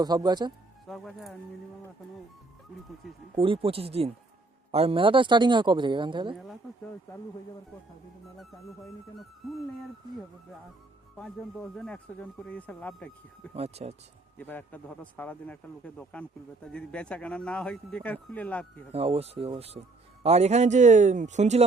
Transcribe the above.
সব গাছে? সব গাছে মিনিমাম এখনো 20-25 দিন। 20-25 দিন। আর মেলাটা স্টার্টিং হয় কবে থেকে এখান থেকে? মেলা তো চালু হয়ে যাবার কথা, কিন্তু মেলা চালু হয়নি কেন? ফুল নেই আর কি হবে? 5 জন 10 জন 100 জন করে এসে লাভটা কি হবে? আচ্ছা আচ্ছা। এবার একটা ধরো সারাদিন একটা লোকের দোকান খুলবে, তা যদি বেচা কেনা না হয় বেকার খুলে লাভ কি হবে? হ্যাঁ অবশ্যই অবশ্যই। আর এখানে যে শুনছিলাম।